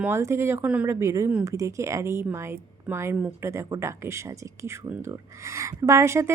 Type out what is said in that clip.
মল থেকে যখন আমরা বেরোই মুভি দেখে, আর এই মায়ের মুখটা দেখো ডাকের সাজে কি সুন্দর। বারাসাতে।